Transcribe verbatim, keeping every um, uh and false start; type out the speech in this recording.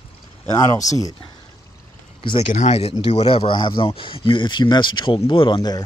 And I don't see it because they can hide it and do whatever. I have no, you. If you message Colton Wood on there,